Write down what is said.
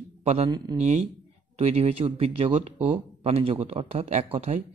উপাদান নিয়েই তৈরি হয়েছে উদ্ভিদ জগৎ ও প্রাণী জগৎ, অর্থাৎ এক কথায়।